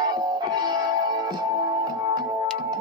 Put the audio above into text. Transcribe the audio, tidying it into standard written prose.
(no speech)